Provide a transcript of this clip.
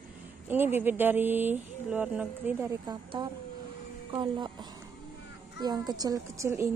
Ini bibit dari luar negeri, dari Qatar. Kalau yang kecil-kecil ini.